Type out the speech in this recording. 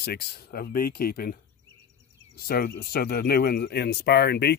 Basics of beekeeping. So the new inspiring